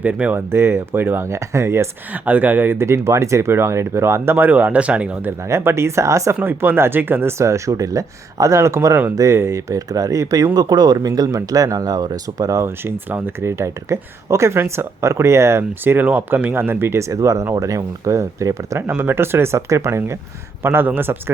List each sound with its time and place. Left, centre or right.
0.0 s speech: centre
0.3 s speech: right
2.1 s speech: right
5.5 s speech: right
6.4 s speech: right
18.8 s speech: right